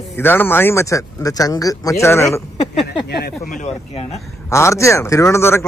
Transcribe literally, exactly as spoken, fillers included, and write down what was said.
ഇതാണ് മാഹി മച്ചാൻ, എന്റെ ചങ്ക് മച്ചാനാണ്. ഞാൻ F എമ്മിൽ വർക്ക് ചെയ്യാണ്. ആർ ജെ ആണ്, തിരുവനന്തപുരം.